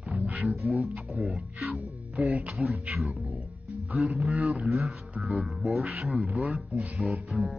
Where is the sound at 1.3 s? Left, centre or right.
Centre.